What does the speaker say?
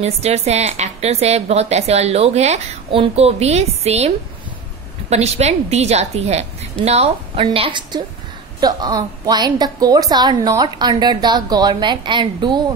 Ministers हैं, actors हैं, बहुत पैसे वाले लोग हैं, उनको भी सेम पनिशमेंट दी जाती है। नाउ और next point, the courts are not under the government and do